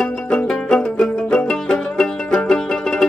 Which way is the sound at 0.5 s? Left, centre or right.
Centre.